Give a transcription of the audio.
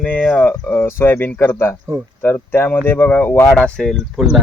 तुम्ही सोयाबीन करता हो. तर त्यामध्ये बघा वाढ असेल, फुलधारणा.